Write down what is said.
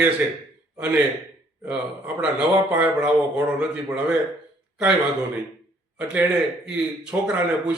છે અને આપણા નવાબ પાસે પણ આવો ઘોડો નથી, પણ હવે કાંઈ વાંધો નહીં. એટલે એણે એ છોકરાને પૂછ્યું.